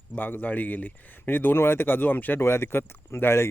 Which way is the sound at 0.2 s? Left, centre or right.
Left.